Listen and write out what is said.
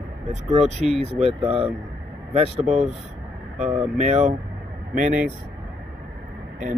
It's grilled cheese with vegetables, mayo, mayonnaise, and